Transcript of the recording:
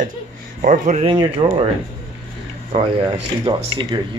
Or put it in your drawer. Oh yeah, she's got secret.